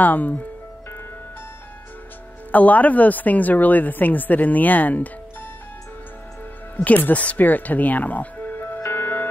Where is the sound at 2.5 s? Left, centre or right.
Left.